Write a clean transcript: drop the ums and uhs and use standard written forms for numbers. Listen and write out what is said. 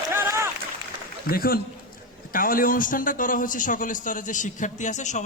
দেখুন, কাওয়ালি অনুষ্ঠানটা করা হয়েছে সকল স্তরে যে শিক্ষার্থী আছে সবাই।